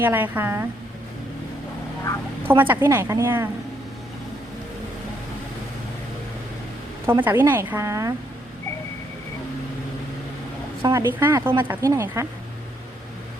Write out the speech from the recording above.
อะไรคะ โทรมาจากที่ไหนคะเนี่ย โทรมาจากที่ไหนคะ สวัสดีค่ะ โทรมาจากที่ไหนคะ?